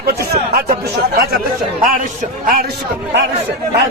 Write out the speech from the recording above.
2500, আর 2600, আর 2700, 250, 250, 250।